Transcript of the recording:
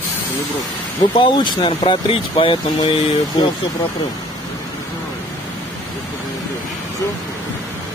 Вы получше, наверное, протрите, поэтому и будет. Я все протру. Все.